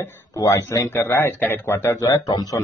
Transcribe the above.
तो वो आइसलैंड कर रहा है। इसका हेडक्वार्टर जो है ट्रॉम्सो